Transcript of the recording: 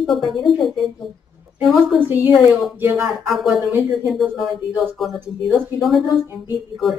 Compañeros del centro. Hemos conseguido llegar a 4.392,82 kilómetros en bici.